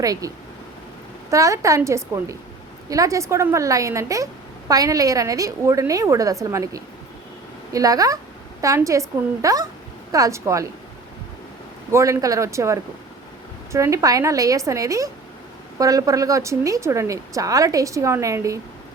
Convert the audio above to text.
ఫ్రైకి. తర్వాత టర్న్ చేసుకోండి. ఇలా చేసుకోవడం వల్ల ఏంటంటే పైన లేయర్ అనేది ఊడనే ఊడదు అసలు మనకి. ఇలాగా టర్న్ చేసుకుంటా కాల్చుకోవాలి గోల్డెన్ కలర్ వచ్చే వరకు. చూడండి, పైన లేయర్స్ అనేది పొరలు పొరలుగా వచ్చింది. చూడండి, చాలా టేస్టీగా ఉన్నాయండి.